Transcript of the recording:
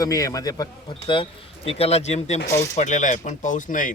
कमी आहे, म्हणजे फक्त पिकाला जेमतेम पाऊस पडलेला आहे, पण पाऊस नाही.